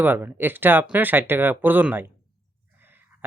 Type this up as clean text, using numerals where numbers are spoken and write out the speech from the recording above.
পারবেন, এক্সট্রা আপনার 60 টাকা প্রয়োজন নাই।